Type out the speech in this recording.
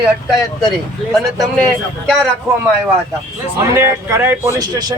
અટકાયત કરી અને તમને ક્યાં રાખવામાં આવ્યા હતા? અમને કરાઈ પોલીસ સ્ટેશન.